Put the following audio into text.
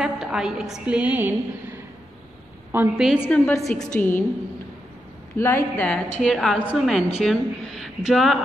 I explain on page number 16 like that. Here also mention draw.